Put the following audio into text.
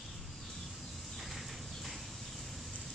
(no speech)